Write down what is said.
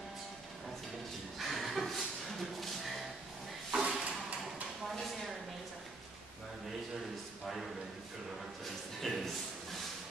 Nice to meet you. What is your major? My major is biomedical laboratory science.